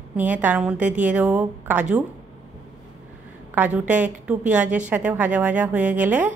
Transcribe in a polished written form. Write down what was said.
নিয়ে তার মধ্যে দিয়ে দেবো কাজু। কাজুটা একটু পেঁয়াজের সাথে ভাজা ভাজা হয়ে গেলে।